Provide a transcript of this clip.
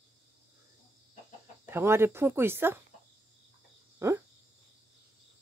병아리 품고 있어? 응?